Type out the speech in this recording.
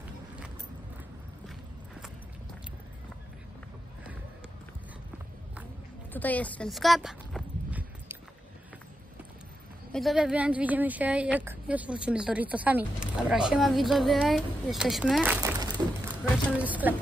Tutaj jest ten sklep. Widzowie, więc widzimy się, jak już wrócimy z Doritosami. Dobra, siema widzowie, jesteśmy. Wracamy ze sklepu.